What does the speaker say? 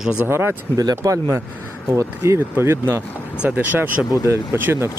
Можна загорати біля пальми, от, і відповідно це дешевше буде відпочинок.